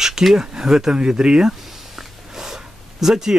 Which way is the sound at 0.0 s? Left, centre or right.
Centre.